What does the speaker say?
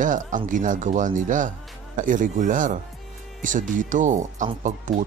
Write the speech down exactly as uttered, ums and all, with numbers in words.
Ang ginagawa nila na irregular. Isa dito ang pagputol.